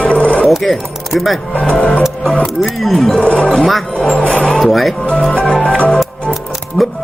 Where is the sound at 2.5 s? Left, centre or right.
Centre.